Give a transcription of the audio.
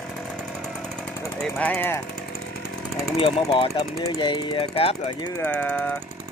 Rất êm ái ha. Đây cũng vô mỡ bò tâm với dây cáp rồi với.